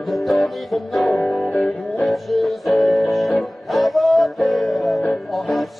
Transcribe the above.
You don't even know which is which. Have a beer or have